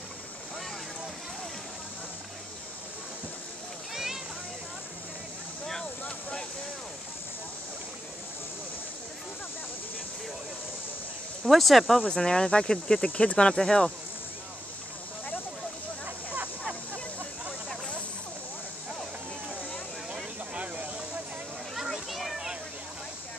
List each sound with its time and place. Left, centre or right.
3.9 s a sound: centre
11.4 s speech: centre
12.2 s speech: centre
13.1 s speech: left
20.5 s hiss: right
21.7 s children playing: centre